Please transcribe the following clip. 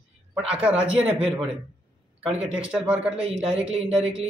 પણ આખા રાજ્યને ફેર પડે, કારણ કે ટેક્સટાઇલ પાર્ક એટલે ઇનડાયરેક્ટલી.